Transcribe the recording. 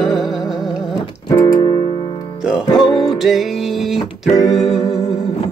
The whole day through.